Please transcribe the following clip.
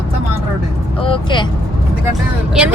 మొత్తం on road. Okay. ఎందుకంటే.